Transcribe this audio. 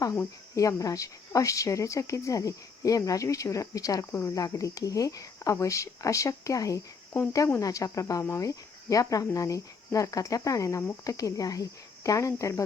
पाहून यमराज आश्चर्यचकित झाले. यमराज विचार करू लागले की हे अशक्य आहे. कोणत्या गुणाच्या प्रभावामुळे या ब्राह्मणाने नरकातल्या प्राण्यांना मुक्त केले आहे? त्यानंतर.